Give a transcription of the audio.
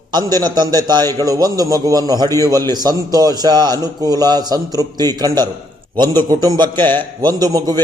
ಅಂದಿನ ತಂದೆ ತಾಯಿಗಳು ಒಂದು ಮಗುವನ್ನು ಹಡೆಯುವಲ್ಲಿ ಸಂತೋಷ, ಅನುಕೂಲ, ಸಂತೃಪ್ತಿ ಕಂಡರು. ಒಂದು ಕುಟುಂಬಕ್ಕೆ ಒಂದು ಮಗುವೇ.